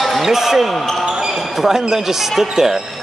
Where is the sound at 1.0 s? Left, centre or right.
Centre.